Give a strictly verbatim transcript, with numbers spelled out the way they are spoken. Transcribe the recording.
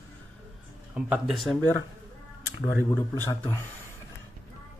empat Desember dua ribu dua puluh satu.